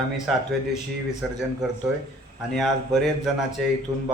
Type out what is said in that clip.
आम्ही सातव्या दिवशी विसर्जन करतोय आणि आज बरेच जणाचे इथून.